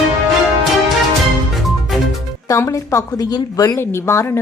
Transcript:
தமிழர் பகுதியில் வெள்ள நிவாரண